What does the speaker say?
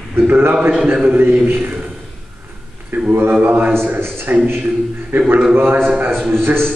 The beloved never leaves you. It will arise as tension, it will arise as resistance.